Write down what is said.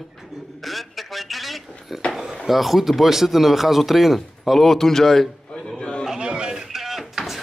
Rustig met jullie? Ja, goed, de boys zitten en we gaan zo trainen. Hallo, Tuncay. Hallo mensen.